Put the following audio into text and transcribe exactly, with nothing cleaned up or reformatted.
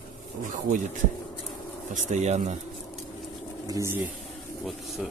Выходит постоянно в грязи. Вот.